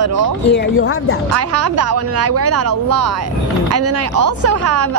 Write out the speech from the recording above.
Little. Yeah, you have that. I have that one and I wear that a lot. And then I also have